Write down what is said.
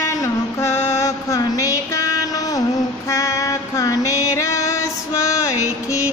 નો ખ, ખને કાનો ખા, ખને રસ્વઈ ખી.